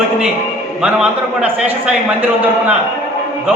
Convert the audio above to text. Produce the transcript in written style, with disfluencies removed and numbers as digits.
జ్యోతిని మనం అందరం కూడా శేషసాయి మందిరం తరపున.